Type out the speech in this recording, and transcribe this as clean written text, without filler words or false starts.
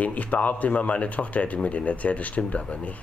Ich behaupte immer, meine Tochter hätte mir den erzählt, das stimmt aber nicht.